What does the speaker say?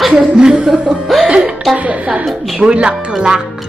That's what it sounds like. Bulaklak.